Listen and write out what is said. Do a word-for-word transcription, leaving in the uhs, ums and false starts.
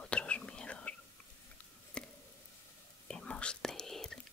Otros miedos. Hemos de ir.